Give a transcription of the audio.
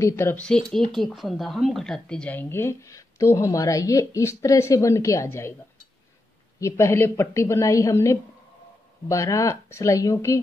तरफ से एक एक फंदा हम घटाते जाएंगे तो हमारा ये इस तरह से बन के आ जाएगा। ये पहले पट्टी बनाई हमने 12 सिलाइयों की।